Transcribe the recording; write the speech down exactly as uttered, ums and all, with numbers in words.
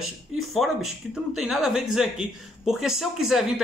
E fora, bicho, que tu não tem nada a ver dizer aqui. Porque se eu quiser vir